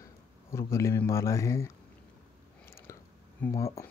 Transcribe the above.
और गले में माला है।